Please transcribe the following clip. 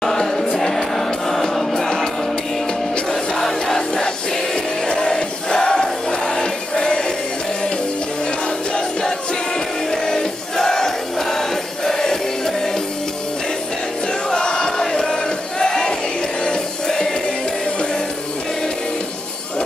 A damn about me, 'cause I'm just a teenage dirtbag baby. I'm just a teenage dirtbag baby. Listen to Iron Maiden, baby, with me.